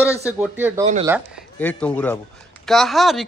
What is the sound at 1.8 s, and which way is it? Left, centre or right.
Speech, centre.